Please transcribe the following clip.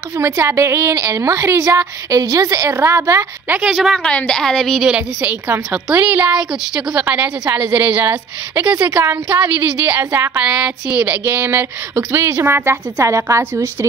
المتابعين المحرجة الجزء الرابع. لكن يا جماعة قبل ما نبدأ هذا الفيديو لا تنسوا انكم تحطوا لي like وتشتركوا في قناتي وتفعلوا زر الجرس لكي يصلكم كل فيديو جديد على قناتي جيمر. واكتبوا لي يا جماعة تحت التعليقات وش.